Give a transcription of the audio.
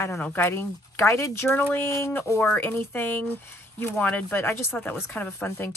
I don't know, guided journaling or anything you wanted, but I just thought that was kind of a fun thing.